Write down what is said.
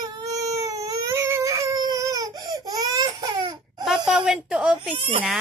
Papa went to office na.